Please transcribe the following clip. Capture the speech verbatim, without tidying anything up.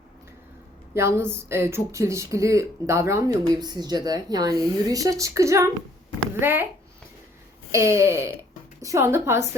Yalnız e, çok çelişkili davranmıyor muyum sizce de? Yani yürüyüşe çıkacağım ve e, şu anda pasta.